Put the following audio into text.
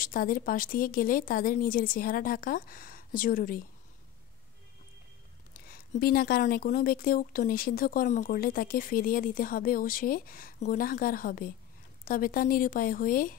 তাদের পাশ দিয়ে গেলে তাদের নিজের চেহারা ঢাকা জরুরি। বিনা কারণে কোনো ব্যক্তি উক্ত নিষিদ্ধ কর্ম করলে তাকে ফিদিয়া দিতে হবে ও সে গুনাহগার হবে। তবে তা নিরুপায় হয়ে।